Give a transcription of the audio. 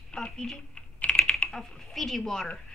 Fiji? Fiji water.